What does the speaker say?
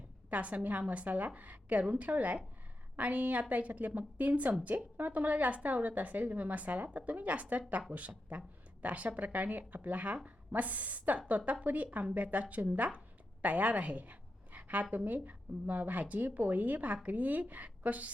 तर असा मी हा मसाला करून ठेवला आहे. आणि आता याच्यातले मग 3 चमचे किंवा तुम्हाला जास्त आवडत असेल मसाला तर तुम्ही जास्त टाकू शकता. तर अशा प्रकारे आपला हा मस्त तोतापुरी आंब्याचा चुंदा तयार आहे. हा तुम्ही भाजी, पोळी, भाकरी.